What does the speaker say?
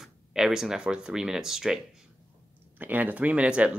every single time for 3 minutes straight. And the 3 minutes at